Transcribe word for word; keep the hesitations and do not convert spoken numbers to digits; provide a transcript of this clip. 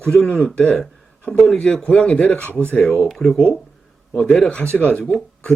구정 연휴 때 한번 이제 고향에 내려가 보세요. 그리고 어, 내려가셔가지고 그.